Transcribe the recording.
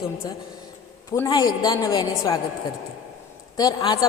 तुमचं पुन्हा एकदा नव्याने स्वागत करते. तर आज.